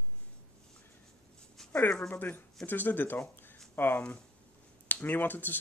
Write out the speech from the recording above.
Hi everybody, it is the Ditto. Me wanted to